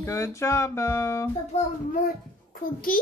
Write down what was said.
Good job, Bo. Cookie.